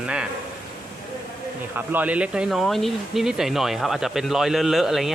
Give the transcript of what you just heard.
หน้า นี่ครับรอยเล็กๆน้อยๆนิดๆหน่อยๆครับอาจจะเป็นรอยเลอะๆอะไรเงี้ย